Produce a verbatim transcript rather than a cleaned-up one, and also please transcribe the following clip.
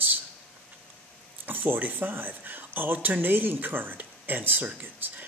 forty-five. Alternating current and circuits.